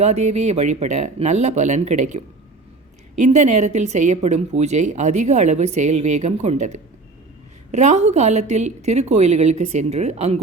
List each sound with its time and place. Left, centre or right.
0.0 s speech: right